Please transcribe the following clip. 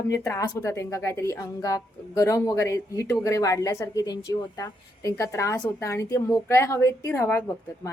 म्हणजे त्रास होता त्यांका, काहीतरी अंगाक गरम वगैरे, हीट वगैरे वाढल्यासारखी त्यांची होता, त्यांका त्रास होता आणि ते मोकळ्या हवेत ती रवाक बघतात.